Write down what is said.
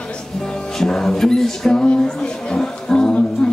Child is gone.